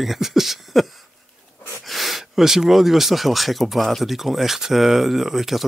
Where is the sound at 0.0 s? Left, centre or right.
Centre.